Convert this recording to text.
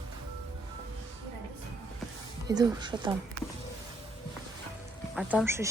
Іду, що там? А там щось.